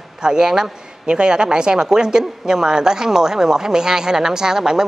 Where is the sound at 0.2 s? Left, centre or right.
Centre.